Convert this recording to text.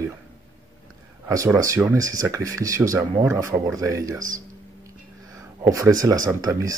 Haz oraciones y sacrificios de amor a favor de ellas. Ofrece la Santa Misa.